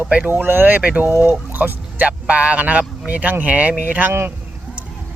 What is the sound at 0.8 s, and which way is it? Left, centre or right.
Speech, right.